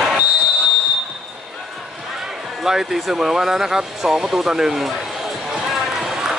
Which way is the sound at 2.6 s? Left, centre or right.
Centre.